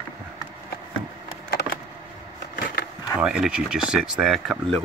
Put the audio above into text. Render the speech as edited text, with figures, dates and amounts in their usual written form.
Alright, it literally just sits there, a couple of little